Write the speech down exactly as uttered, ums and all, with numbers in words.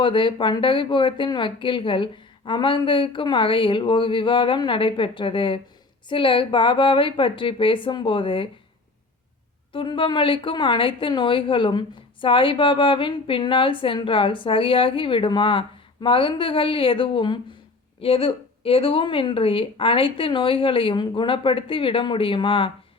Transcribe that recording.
அப்போது பண்டரிபுரத்தின் வக்கீல்கள் அமர்ந்திருக்கும் அறையில் ஒரு விவாதம் நடைபெற்றது. சிலர் பாபாவைப் பற்றி பேசும்போது, துன்பமளிக்கும் அனைத்து நோய்களும் சாயிபாபாவின் பின்னால் சென்றால் சரியாகி விடுமா? மருந்துகள் எதுவும் எது எதுவுமின்றி அனைத்து நோய்களையும் குணப்படுத்தி விட முடியுமா?